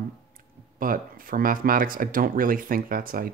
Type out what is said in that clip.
But for mathematics, I don't really think that's ideal.